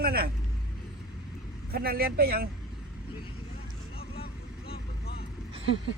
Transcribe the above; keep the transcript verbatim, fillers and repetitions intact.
นั่นน่ะ ขนาดเรียนไปยัง